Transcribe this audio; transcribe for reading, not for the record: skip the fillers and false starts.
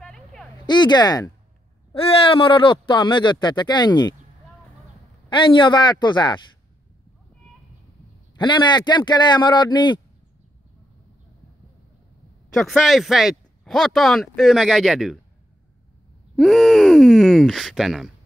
Igen! Ő elmarad ottan mögöttetek, ennyi. Ennyi a változás. Hát nem kell elmaradni. Csak fej-fej, hatan, ő meg egyedül. Istenem.